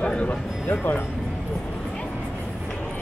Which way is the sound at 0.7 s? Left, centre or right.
Left.